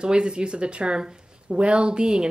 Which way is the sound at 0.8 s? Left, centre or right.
Centre.